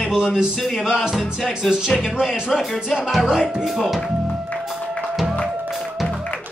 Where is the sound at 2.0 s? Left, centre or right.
Centre.